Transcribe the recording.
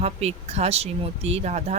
Mukhapeksha Shrimati Radha.